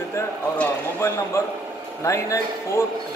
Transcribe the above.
ಅವರ mobile number 984.